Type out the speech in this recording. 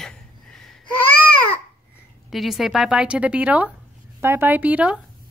Did you say bye-bye to the beetle? Bye-bye, beetle?